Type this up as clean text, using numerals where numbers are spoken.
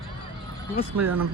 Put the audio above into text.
મસ્ત મજાના.